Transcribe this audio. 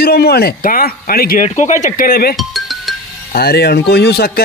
रो मु अणे। का? अणी गेट को कई चक्कर है बे? अरे अणको यूं चक्कर।